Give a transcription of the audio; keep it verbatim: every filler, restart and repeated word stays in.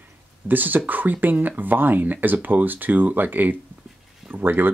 This is a creeping vine as opposed to like a regular.